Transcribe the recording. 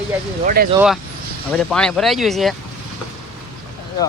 ગયા છીએ રોડે જોવા, હવે પાણી ભરાઈ ગયું છે. જો.